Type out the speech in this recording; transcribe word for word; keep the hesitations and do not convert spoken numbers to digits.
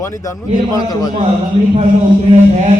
ભવાની ધામનું નિર્માણ કરવા જઈ રહ્યા છે. લંગડી ફાળમાં ઉત્તીર્ણ થયા.